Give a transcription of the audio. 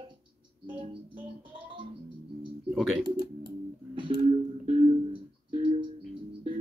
Ok.